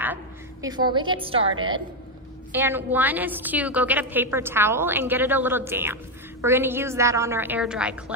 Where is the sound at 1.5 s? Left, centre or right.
Right.